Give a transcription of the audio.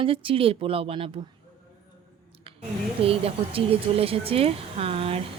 যে চিড়ের পোলাও বানাবো। তো এই দেখো চিড়ে চলে এসেছে। আর